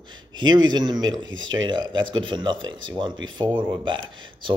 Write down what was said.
Here he's in the middle. He's straight up. That's good for nothing. So you want to be forward or back. So